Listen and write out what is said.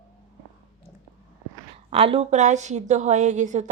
আলু প্রায় সিদ্ধ হয়ে গেছে।